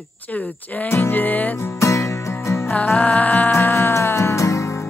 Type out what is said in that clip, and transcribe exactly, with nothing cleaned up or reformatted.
To change it. Ah.